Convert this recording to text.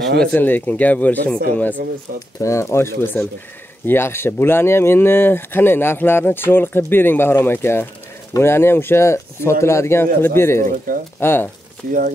Bo'lsin, lekin gap bo'lishi mumkin emas. Ha, osh bo'lsin. Yaxshi. Bularni ham endi qanday narxlarni chiroyli qilib bering, Bahrom aka. Bularni ham o'sha sotiladigan qilib beravering. Ha. Suyagi.